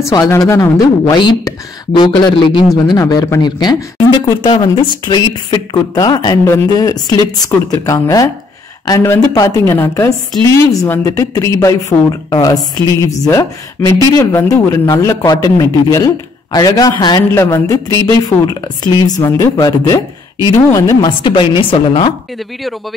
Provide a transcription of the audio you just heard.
So அதனால தான் நான் வந்து ஒயிட் கோ கலர் லெகின்ஸ் வந்து நான் வேர் பண்ணியிருக்கேன். இந்த குர்தா வந்து straight fit kurta and வந்து ஸ்லிட்ஸ் கொடுத்துருக்காங்க. அண்ட் வந்து பார்த்தீங்கன்னாக்கா ஸ்லீவ்ஸ் வந்துட்டு 3/4 ஸ்லீவ்ஸ். மெட்டீரியல் வந்து ஒரு நல்ல காட்டன் மெட்டீரியல். அழகா ஹேண்ட்ல வந்து 3/4 ஸ்லீவ்ஸ் வந்து வருது. இதுவும் வந்து மஸ்ட் பைனே சொல்லலாம். இந்த வீடியோ ரொம்பவே